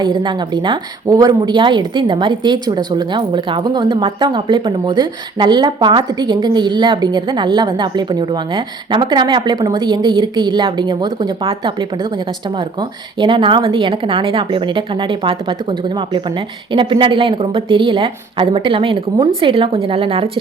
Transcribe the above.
இருந்தாங்க அப்படின்னா ஒவ்வொரு முடியாக எடுத்து இந்த மாதிரி தேய்ச்சி விட சொல்லுங்கள். உங்களுக்கு அவங்க வந்து மற்றவங்க அப்ளை பண்ணும்போது நல்லா பார்த்துட்டு எங்கெங்கே இல்லை அப்படிங்கிறத நல்லா வந்து அப்ளை பண்ணி விடுவாங்க. நமக்கு நாமே அப்ளை பண்ணும்போது எங்கே இருக்குது இல்லை அப்படிங்கும்போது கொஞ்சம் பார்த்து அப்ளை பண்ணுறது கொஞ்சம் கஷ்டமாக இருக்கும். ஏன்னா நான் வந்து எனக்கு நானே தான் அப்ளை பண்ணிட்டேன். கண்ணாடியை பார்த்து பார்த்து கொஞ்சம் கொஞ்சமாக அப்ளை பண்ணேன். ஏன்னா பின்னாடிலாம் எனக்கு ரொம்ப தெரியலை. அது மட்டும் இல்லாமல் எனக்கு முன் சைடெலாம் கொஞ்சம் நல்லா நரைச்சி.